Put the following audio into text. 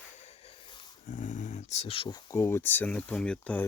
Це шовковиця, не пам'ятаю.